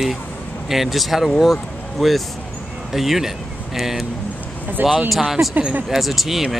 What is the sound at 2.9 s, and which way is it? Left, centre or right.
Speech, centre.